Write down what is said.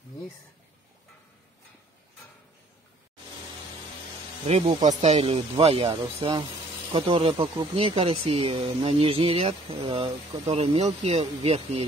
Низ. Рыбу поставили в два яруса, которые покрупнее караси на нижний ряд, которые мелкие в верхний.